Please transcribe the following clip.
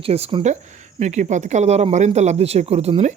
చేసుకుంటే మీకు ఈ పథకాల ద్వారా మరింత లబ్ధి చేకూరుతుందని.